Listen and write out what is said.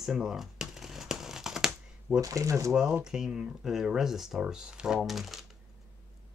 Similar. What came as well came resistors from.